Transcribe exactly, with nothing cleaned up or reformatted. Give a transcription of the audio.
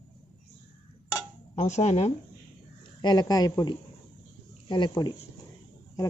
അവസാനം ഏലക്കായപ്പൊടി, ഏലപ്പൊടി.